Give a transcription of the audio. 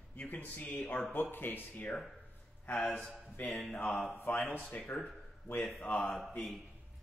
You can see our bookcase here has been vinyl stickered with the